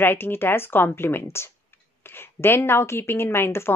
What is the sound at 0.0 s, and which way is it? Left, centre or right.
A woman's voice, left.